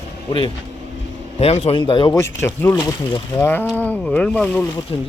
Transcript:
우리 해양소입니다. 여기 보십시오. 눌러 붙은 거. 야, 얼마나 눌러 붙은지.